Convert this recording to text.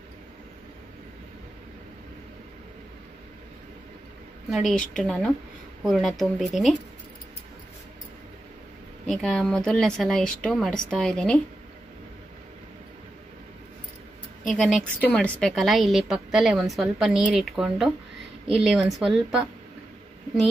ನೋಡಿ, ಇಷ್ಟು ನಾನು ಹೂರಣ ತುಂಬಿದ್ದೀನಿ. ಈಗ ಮೊದಲನೇ ಸಲ ಇಷ್ಟು ಮಡಿಸ್ತಾ ಇದ್ದೀನಿ. ಈಗ ನೆಕ್ಸ್ಟ್ ಮಡಿಸ್ಬೇಕಲ್ಲ, ಇಲ್ಲಿ ಪಕ್ಕದಲ್ಲೇ ಒಂದು ಸ್ವಲ್ಪ ನೀರು ಇಟ್ಕೊಂಡು ಇಲ್ಲಿ ಒಂದು ಸ್ವಲ್ಪ ನೀರು.